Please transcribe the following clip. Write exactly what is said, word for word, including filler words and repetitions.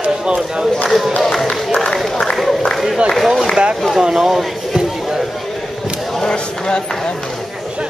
Slowing down. He's like totally backwards on all the things he does. Worst ref ever.